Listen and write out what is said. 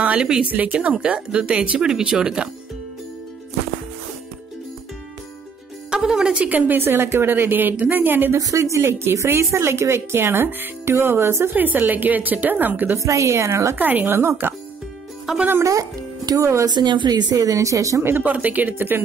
4 പീസിലേക്ക് നമുക്ക് ഇത് തേച്ച് പിടിപ്പിച്ചു കൊടുക്കാം. അപ്പൊ നമ്മുടെ ചിക്കൻ പീസുകളൊക്കെ ഇവിടെ റെഡി ആയിട്ടുണ്ട്. ഞാനിത് ഫ്രീസറിലേക്ക് വെക്കുകയാണ്. 2 hours ഫ്രീസറിലേക്ക് വെച്ചിട്ട് നമുക്കിത് ഫ്രൈ ചെയ്യാനുള്ള കാര്യങ്ങൾ നോക്കാം. അപ്പൊ നമ്മുടെ 2 hours ഞാൻ ഫ്രീസ് ചെയ്തതിന് ശേഷം ഇത് പുറത്തേക്ക് എടുത്തിട്ടുണ്ട്.